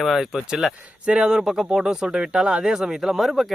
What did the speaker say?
போச்சு இல்லை. சரி, அது ஒரு பக்கம் போட்டோம்னு சொல்லிட்டு விட்டாலும் அதே சமயத்தில் மறுபக்கம்.